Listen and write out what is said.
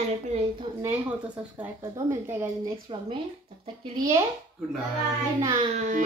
Channel पे नए हो तो सब्सक्राइब कर दो। मिलते हैं नेक्स्ट व्लॉग में, तब तक के लिए good night. Good night.